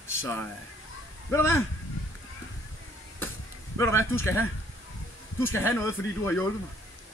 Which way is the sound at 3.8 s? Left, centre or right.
Centre.